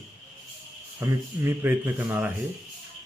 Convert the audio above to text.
मी प्रयत्न करणार आहे.